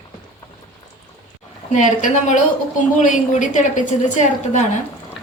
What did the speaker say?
നേരത്തെ നമ്മൾ ഉപ്പും പുളിയും കൂടി തിളപ്പിച്ചത് ചേർത്തതാണ്.